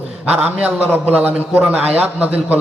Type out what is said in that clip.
আর আমি আল্লাহ রাব্বুল আলামিন কোরআনে আয়াত নাযিল করলাম।